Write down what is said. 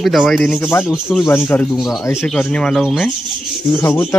भी दवाई देने के बाद उसको भी बंद कर दूंगा, ऐसे करने वाला हूँ मैं, क्योंकि कबूतर।